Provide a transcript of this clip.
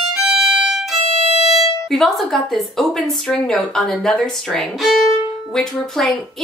We've also got this open string note on another string, which we're playing